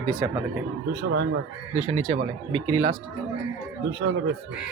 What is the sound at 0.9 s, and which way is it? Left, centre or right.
Speech, right.